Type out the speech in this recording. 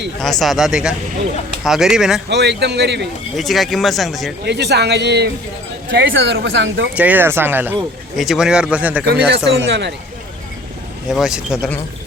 हा साधा आहे का? हा गरीब आहे ना? हो, एकदम गरीब आहे. याची काय किंमत सांगता शेठ? याची सांगायची 40,000 रुपये सांगतो. 40,000 सांगायला. हो. याची पण व्यवहार बसल्यानंतर कमी जास्त कमी जास्त होऊन होणार. जाणार आहे. हे बघा शेतकरी मित्रांनो.